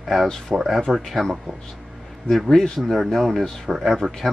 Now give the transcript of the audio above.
as forever chemicals. The reason they're known as forever chemicals